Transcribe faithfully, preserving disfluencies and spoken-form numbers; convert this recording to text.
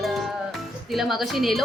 तिला मगाशी नेलं.